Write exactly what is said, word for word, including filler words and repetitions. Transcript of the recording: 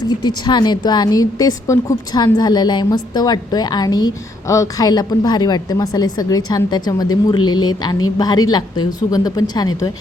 किती छान येतो आणि टेस्ट पण खूप छान झालेला आहे, मस्त वाटतोय आणि खायला पण भारी वाटते. मसाले सगळे छान त्याच्यामध्ये मुरलेले आहेत आणि भारी लागतोय, सुगंध पण छान येतोय.